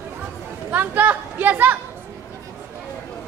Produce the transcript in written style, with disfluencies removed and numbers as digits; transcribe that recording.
Langkah biasa.